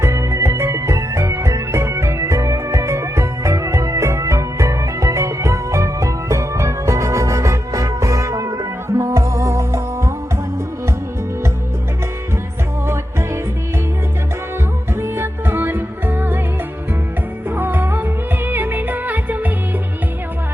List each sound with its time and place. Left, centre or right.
0.0 s music: right
15.0 s music: right
17.5 s music: right